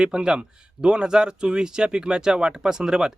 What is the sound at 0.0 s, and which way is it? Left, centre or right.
Speech, centre.